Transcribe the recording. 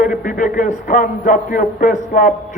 বিবেকের স্থান জাতীয় প্রেস ক্লাব।